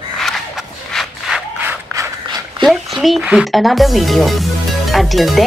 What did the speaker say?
Let's meet with another video. Until then.